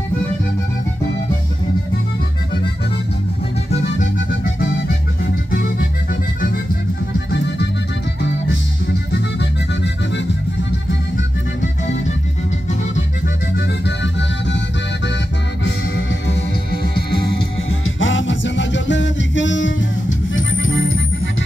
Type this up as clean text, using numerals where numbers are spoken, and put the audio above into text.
A Marcela yo le dije.